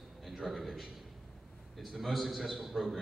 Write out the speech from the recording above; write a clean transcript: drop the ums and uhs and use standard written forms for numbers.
and drug addiction. It's the most successful program.